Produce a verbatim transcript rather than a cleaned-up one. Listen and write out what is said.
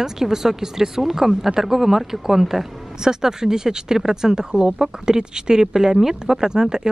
Женский высокий с рисунком от торговой марки Конте. Состав шестьдесят четыре процента хлопок, тридцать четыре процента полиамид, два процента.